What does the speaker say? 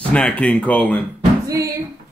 Snack King Colin. Z.